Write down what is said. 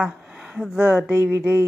The DVD.